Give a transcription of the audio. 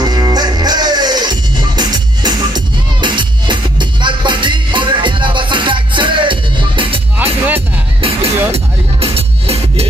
Hey, hey. நண்பதி ஒரு இலவச taxi. ஐயோ, சாரி.